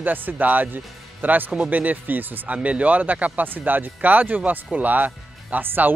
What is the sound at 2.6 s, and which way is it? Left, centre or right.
Speech, right.